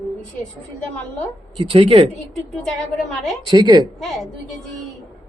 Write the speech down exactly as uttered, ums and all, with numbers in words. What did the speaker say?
সে সুশীলদা মারলো। কি ছেইকে? একটু একটু জায়গা করে মারে। ছেইকে? হ্যাঁ, দুই কেজি।